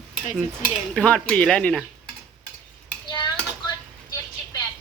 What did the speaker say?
ใส่ชุดสีแดง ฮอดปีแล้วนี่นะ ยังก็ 78